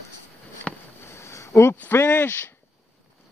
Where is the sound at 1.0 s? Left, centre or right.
Left.